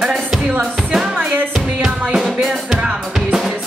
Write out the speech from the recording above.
Растила вся моя семья мою без рамок.